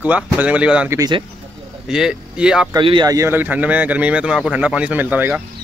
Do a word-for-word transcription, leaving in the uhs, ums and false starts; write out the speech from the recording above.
कुआं बजरंगबली बाजार के पीछे। ये ये आप कभी भी आइए, मतलब ठंड में गर्मी में तो आपको ठंडा पानी इसमें मिलता रहेगा।